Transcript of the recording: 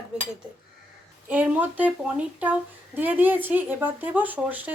খেতে। এর মধ্যে পনিরটাও দিয়ে দিয়েছি। এবার দেবো সর্ষে।